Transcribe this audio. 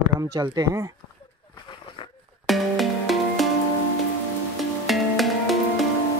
और हम चलते हैं।